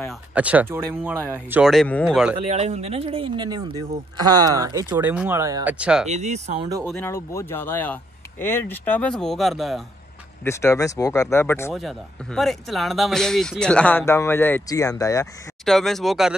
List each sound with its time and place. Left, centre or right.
0.0 s speech: centre
2.3 s speech: right; by 6.0 s centre
6.0 s speech: right
6.8 s speech: centre
15.6 s speech: centre